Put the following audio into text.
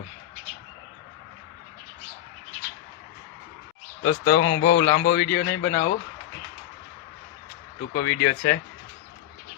દોસ્તો, હું બહુ લાંબો વિડીયો નહીં બનાવું, ટૂંકો વિડીયો છે.